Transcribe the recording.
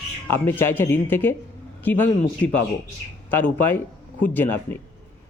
আপনি চাইছেন ঋণ থেকে কিভাবে মুক্তি পাবো তার উপায় খুঁজছেন আপনি।